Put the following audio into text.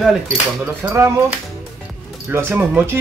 Es que cuando lo cerramos, lo hacemos mochila.